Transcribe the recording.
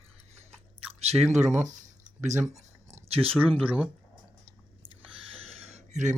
Şeyin durumu, bizim Cesur'un durumu. Yüreğim.